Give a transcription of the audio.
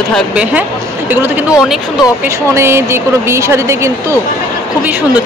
থাকবে। হ্যাঁ, এগুলোতে কিন্তু অনেক সুন্দর অকেশনে, যে কোনো বিয়ে শাদিতে কিন্তু খুবই সুন্দর।